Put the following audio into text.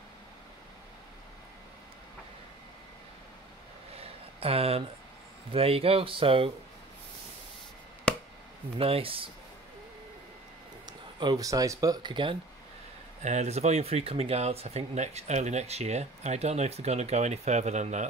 And there you go. So nice oversized book again. There's a volume 3 coming out, I think, early next year. I don't know if they're going to go any further than that.